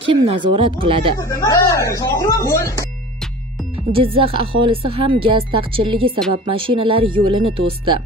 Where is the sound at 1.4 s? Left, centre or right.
Centre.